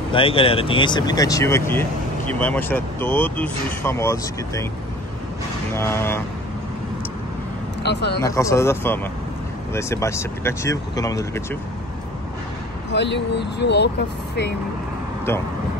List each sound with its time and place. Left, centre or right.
0.1 s speech: centre
5.8 s speech: centre
7.8 s speech: left
8.2 s speech: centre
12.9 s speech: left